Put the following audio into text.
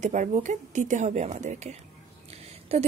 পারবো, ওকে দিতে হবে আমাদেরকে। তো।